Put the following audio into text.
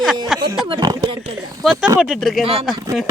கொத்த போட்டு இருக்கிறேன்னு சொல்லு. பொத்த போட்டுட்டு இருக்கேன்.